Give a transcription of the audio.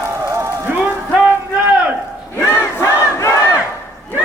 윤석열! 윤석열!